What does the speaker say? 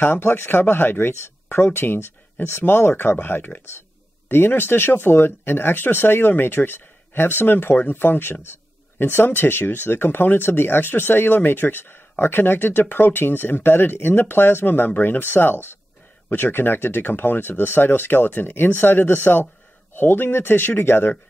Complex carbohydrates, proteins, and smaller carbohydrates. The interstitial fluid and extracellular matrix have some important functions. In some tissues, the components of the extracellular matrix are connected to proteins embedded in the plasma membrane of cells, which are connected to components of the cytoskeleton inside of the cell, holding the tissue together.